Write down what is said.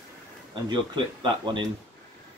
And you'll clip that one in.